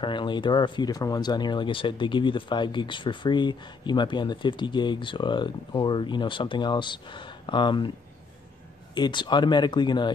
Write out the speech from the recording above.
Currently, there are a few different ones on here. Like I said, they give you the 5 gigs for free. You might be on the 50 gigs or something else. It's automatically gonna